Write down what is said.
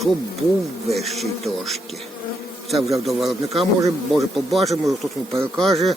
Щоб був вищий трошки. Це вже до виробника може побачить, може хтось йому перекаже.